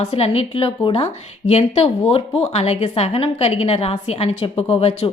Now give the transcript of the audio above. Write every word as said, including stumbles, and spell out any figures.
రాశులన్నింటిలో కూడా ఎంతో ఓర్పు అలాగే సహనం కలిగిన రాశి అని చెప్పుకోవచ్చు.